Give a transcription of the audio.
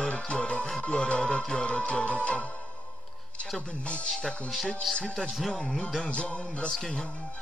Tiara, tiara, tiara, tiara, tiara. Chciałbym mieć taką sieć, schwytać w nią nudę złą, blaskiem ją.